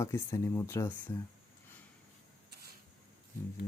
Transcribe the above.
পাকিস্তানি মুদ্রা আছে।